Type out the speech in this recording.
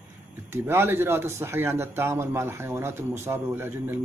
اتباع الإجراءات الصحية عند التعامل مع الحيوانات المصابة والأجنة.